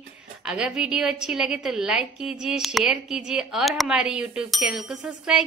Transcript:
अगर वीडियो अच्छी लगे तो लाइक कीजिए, शेयर कीजिए और हमारे YouTube channel को सब्सक्राइब।